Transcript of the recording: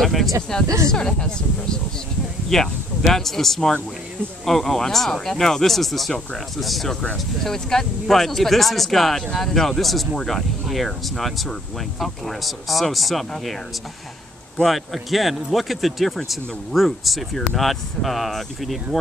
That makes Now this sort of has some bristles too. Yeah, that's the smartweed. Oh, I'm sorry. No, this is the silkgrass. This is silkgrass. So it's got bristles, but this has got, no, this is more got hairs, not sort of lengthy bristles. So some hairs. Okay. But again, look at the difference in the roots. If you're not, if you need more.